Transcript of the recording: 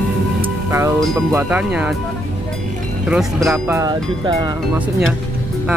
Tahun pembuatannya, terus berapa juta maksudnya. Nah,